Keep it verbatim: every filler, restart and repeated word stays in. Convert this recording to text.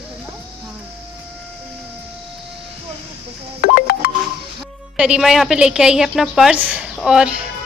करीमा यहाँ पे लेके आई है अपना पर्स और।